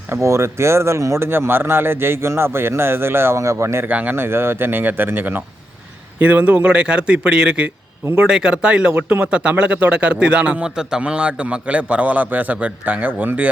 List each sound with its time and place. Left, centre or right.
0.1 s speech: right
1.3 s speech: right
3.4 s speech: right
3.8 s speech: right
4.1 s speech: right
6.1 s speech: right